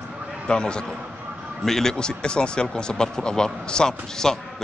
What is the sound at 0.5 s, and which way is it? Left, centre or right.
Speech, centre.